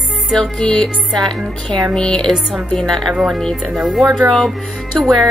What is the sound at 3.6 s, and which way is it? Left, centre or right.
Speech, centre.